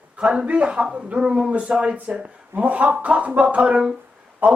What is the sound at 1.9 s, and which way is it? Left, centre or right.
A man's voice, right.